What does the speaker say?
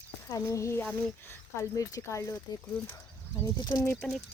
आणि ही आम्ही काल मिरची काढलं होतं इकडून आणि तिथून मी पण एक.